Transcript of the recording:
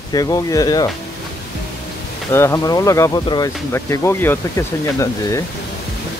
계곡이에요. 한번 올라가 보도록 하겠습니다. 계곡이 어떻게 생겼는지.